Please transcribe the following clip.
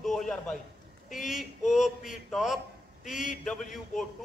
2022, TOP top, TWO।